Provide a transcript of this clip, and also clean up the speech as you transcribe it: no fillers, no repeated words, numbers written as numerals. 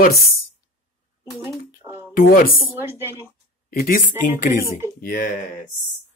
Towards. Towards, then it is increasing. Yes.